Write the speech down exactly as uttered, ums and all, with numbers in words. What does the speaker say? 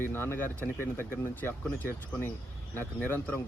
నాన్నగారు చనిపోయిన దగ్గర నుంచి హక్కును చేర్చుకొని నాకు నిరంతరం.